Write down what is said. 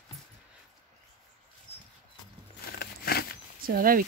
So there we